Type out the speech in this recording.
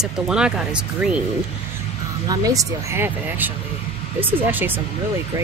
Except the one I got is green. I may still have it actually. This is actually some really great.